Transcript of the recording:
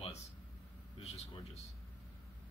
Was. It was just gorgeous.